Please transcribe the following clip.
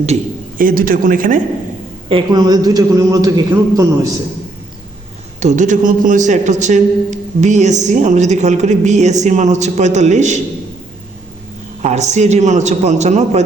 এই দুইটা কোণ এখানে এক কোণের মধ্যে দুইটা কোণের মূলত এখানে উৎপন্ন হয়েছে। তো দুইটা কোণ উৎপন্ন হয়েছে, একটা হচ্ছে বিএসসি, আমরা যদি খেয়াল করি বিএসসির মান হচ্ছে 45 আর সিএডির মান হচ্ছে 55।